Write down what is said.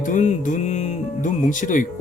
눈 뭉치도 있고.